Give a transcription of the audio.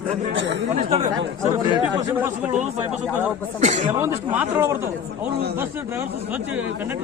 Sir, 50% ಬಸ್ಗಳು bypass ಹೋಗ್ತಾವೆ. ಕೆಲವೊಂದಿಷ್ಟು ಮಾತ್ರ ಒಳಗೆ ಬರ್ತಾವೆ. ಅವರು ಬಸ್ ಡ್ರೈವರ್ಸ್ ಸ್ವಚ್ಛ ಕಂಡಕ್ಟರ್.